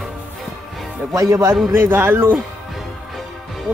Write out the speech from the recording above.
Le voy a llevar un regalo.